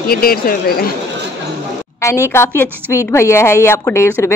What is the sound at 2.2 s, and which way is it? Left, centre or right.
A woman's voice, left.